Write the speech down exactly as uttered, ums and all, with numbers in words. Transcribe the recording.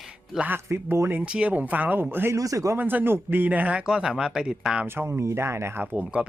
ลากฟิโบนัชชีให้ผมฟังแล้วผมเฮ้ยรู้สึกว่ามันสนุกดีนะฮะ ก็สามารถไปติดตามช่องนี้ได้นะครับผมก็